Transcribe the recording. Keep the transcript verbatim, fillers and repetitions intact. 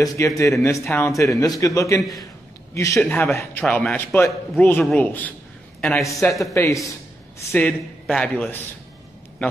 This gifted and this talented and this good looking, you shouldn't have a trial match, but rules are rules. And I set to face Sid Fabulous. Now,